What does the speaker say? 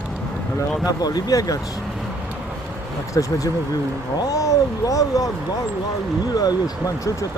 Ale ona woli biegać. A ktoś będzie mówił, o, ile już męczycie.